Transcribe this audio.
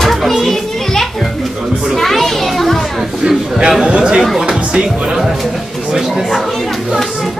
Erotik und Musik, oder? Wo ist das?